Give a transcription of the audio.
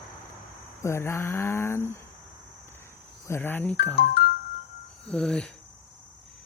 เปิดร้าน เปิดร้านนี้ก่อน เอ้ย